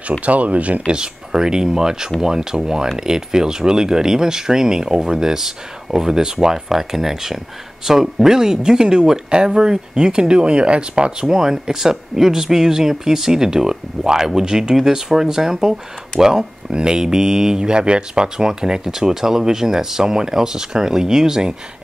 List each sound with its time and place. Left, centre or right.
0.2 s speech: right
0.9 s speech: centre